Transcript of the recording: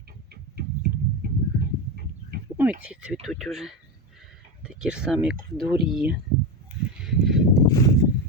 Ну і ці цвітуть уже такі ж самі, як в дворі є.